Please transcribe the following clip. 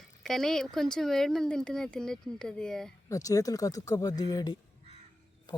కానీ కొంచెం వేడి మీద తింటేనే తిన్నట్టుంటుంది. నా చేతులు కతుక్కోబోద్ది వేడి.